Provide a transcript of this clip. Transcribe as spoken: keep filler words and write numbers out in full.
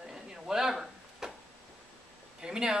you know, whatever. Pay me now.